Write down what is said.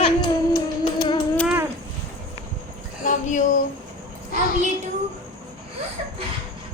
Love you. Love you too.